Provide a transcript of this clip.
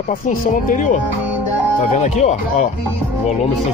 Para a função anterior. Tá vendo aqui, ó? Ó, volume.